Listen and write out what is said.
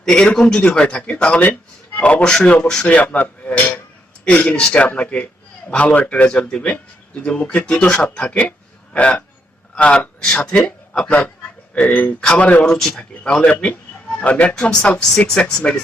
তো এরকম যদি হয়ে থাকে তাহলে অবশ্যই অবশ্যই আপনার এই জিনিসটা আপনাকে ভালো একটা রেজাল্ট দিবে। যদি মুখে তিতো স্বাদ থাকে আর সাথে আপনার এই খাবারের অরুচি থাকে, তাহলে আপনি natrum sulph 6X medicine.